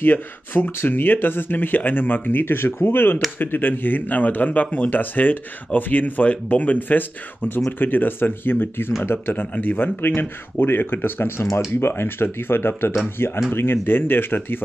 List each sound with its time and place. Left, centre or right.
0.0 s speech: left
3.3 s speech: left